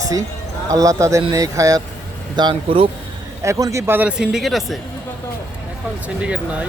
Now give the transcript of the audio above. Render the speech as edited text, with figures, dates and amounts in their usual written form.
আল্লাহ তাদের নেক হায়াত দান করুক। এখন কি বাজারে সিন্ডিকেট আছে? এখন সিন্ডিকেট নাই।